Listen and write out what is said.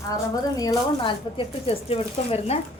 60 നീളവും 48 ചെസ്റ്റ് വിടുത്തും വരുന്ന.